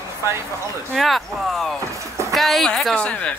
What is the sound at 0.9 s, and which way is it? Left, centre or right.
Speech, centre.